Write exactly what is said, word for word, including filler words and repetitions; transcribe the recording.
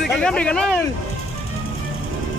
Que cambie canal.